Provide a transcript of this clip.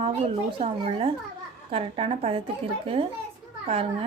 மாவு லூஸாகவும் இல்லை, கரெக்டான பதத்துக்கு இருக்குது பாருங்கள்.